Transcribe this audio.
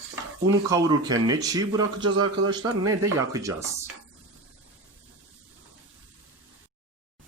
Unu kavururken ne çiğ bırakacağız arkadaşlar ne de yakacağız.